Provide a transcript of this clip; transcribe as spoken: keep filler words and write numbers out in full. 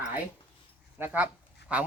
ายนะครับถาม